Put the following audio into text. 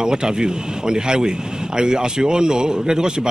What have you, on the highway. And as you all know, Lagos.